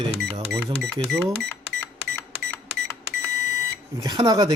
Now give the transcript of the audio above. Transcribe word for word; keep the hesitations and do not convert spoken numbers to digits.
됩니다. 원상복귀해서 이렇게 하나가.